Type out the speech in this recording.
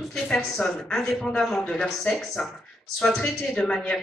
Toutes les personnes, indépendamment de leur sexe, soient traitées de manière